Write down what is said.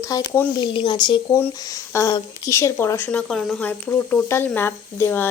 কোথায় কোন বিল্ডিং আছে, কোন কিসের পড়াশোনা করানো হয়, পুরো টোটাল ম্যাপ দেওয়া।